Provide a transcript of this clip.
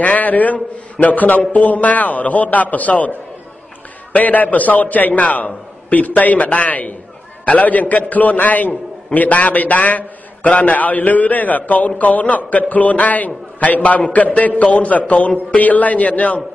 ហារឿងនៅក្នុងពោះមករហូតដល់ប្រសូត។ ពេលដែលប្រសូតចេញមកពីផ្ទៃម្ដាយ ឥឡូវយើងគិតខ្លួនឯង មេដាបិតាគ្រាន់តែឲ្យលឺទេ ក៏កូនគិតខ្លួនឯងហើយ បើមិនគិតទេ កូនសកូនពីលហើយញាតិញោម។